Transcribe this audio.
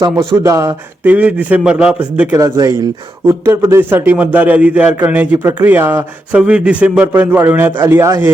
मसुदा 23 डिसेंबरला प्रसिद्ध केला जाईल. उत्तर प्रदेशसाठी मतदार यादी तयार करण्याची प्रक्रिया 26 डिसेंबरपर्यंत वाढवण्यात आली आहे.